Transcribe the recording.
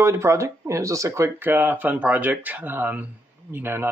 Enjoyed the project. It was just a quick, fun project. You know, not